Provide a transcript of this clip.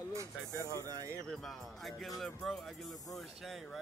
Take that hoe down every mile. I get a little bro his chain, right?